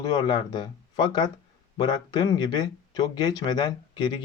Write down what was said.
Oluyorlardı. Fakat bıraktığım gibi çok geçmeden geri.